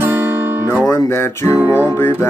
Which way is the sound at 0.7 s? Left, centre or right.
Left.